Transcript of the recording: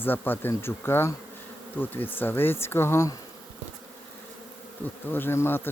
Запатенджука, тут від Савицького. Тут теж маточка.